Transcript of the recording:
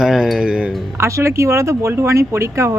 আসলে কি বলতো, বল্টু বাণীর পরীক্ষা।